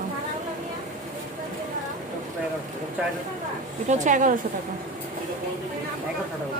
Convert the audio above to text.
এটা হচ্ছে 1100 টাকা।